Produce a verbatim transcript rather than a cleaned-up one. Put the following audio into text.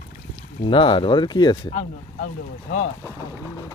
না, ডরের কি আছে?